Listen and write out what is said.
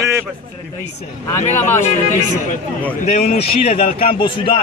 Devono uscire dal campo sudati.